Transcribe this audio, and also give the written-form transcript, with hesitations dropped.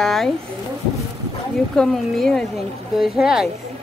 E o camomila, gente, R$2.